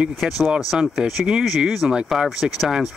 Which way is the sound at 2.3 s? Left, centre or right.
Centre.